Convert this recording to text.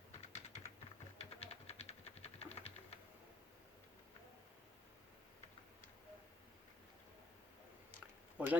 Hocam.